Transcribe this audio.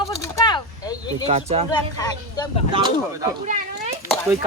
ঢুকাও। এই কাঁচা।